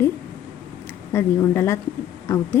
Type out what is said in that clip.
అది ఉండలా అవుతే.